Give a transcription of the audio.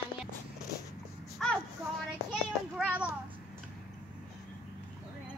Oh God, I can't even grab on.